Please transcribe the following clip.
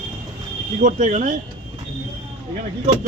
কি করতে এখানে? এখানে কি করতে?